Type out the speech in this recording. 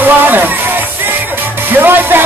Carolina. You like that?